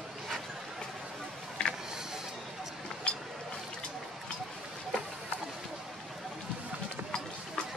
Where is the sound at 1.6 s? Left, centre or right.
Left.